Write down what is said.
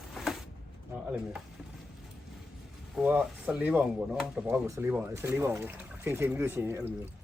နော်အဲ့လိုမျိုးကိုက14ပေါင်ပေါ့နော်တပွားကို14ပေါင်14ပေါင်ကိုချိန်ချိန်ပြီးလို့ရှိရင်အဲ့လိုမျိုး။